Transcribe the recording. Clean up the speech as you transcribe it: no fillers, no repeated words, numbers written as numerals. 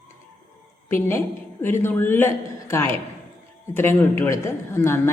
പിന്നെ ഒരു നുള്ള് കായം, ഇത്രയും കൂടി ഇട്ട് കൊടുത്ത് നന്നായി.